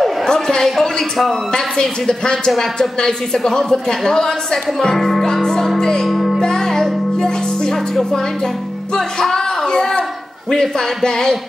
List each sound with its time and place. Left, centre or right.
0.3 s a sound: centre
0.7 s speech: centre
1.5 s speech: centre
4.9 s speech: centre
6.0 s music: centre
6.4 s music: centre
8.9 s speech: centre